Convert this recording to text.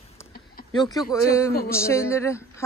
Yok yok, şeyleri.